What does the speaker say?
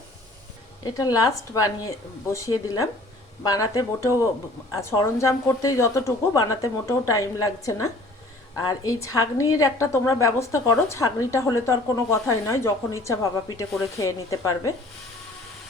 এটা লাস্ট বানিয়ে বসিয়ে দিলাম। বানাতে মোটেও সরঞ্জাম করতেই যতটুকু, বানাতে মোটেও টাইম লাগছে না। আর এই ছাঁকনির একটা তোমরা ব্যবস্থা করো, ছাঁকনিটা হলে তো আর কোনো কথাই নয়, যখন ইচ্ছা ভাপা পিঠে করে খেয়ে নিতে পারবে।